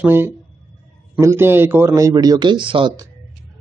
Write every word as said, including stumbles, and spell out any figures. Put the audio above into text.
में। मिलते हैं एक और नई वीडियो के साथ।